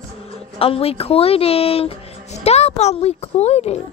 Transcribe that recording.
I'm recording. Stop, I'm recording.